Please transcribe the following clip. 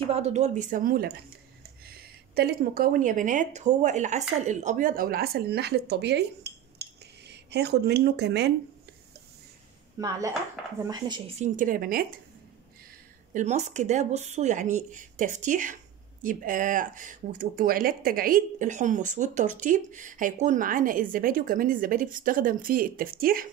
في بعض الدول بيسموه لبن. تالت مكون يا بنات هو العسل الأبيض أو العسل النحل الطبيعي، هاخد منه كمان معلقه زي ما إحنا شايفين كده يا بنات. الماسك ده بصوا يعني تفتيح يبقى وعلاج تجاعيد، الحمص والترطيب. هيكون معانا الزبادي، وكمان الزبادي بتستخدم في التفتيح.